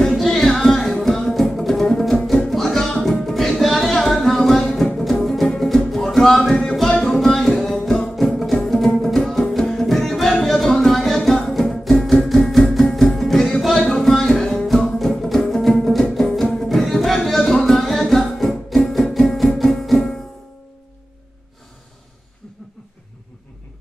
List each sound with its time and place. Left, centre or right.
0.0 s music: centre
13.7 s a sound: centre
14.0 s music: centre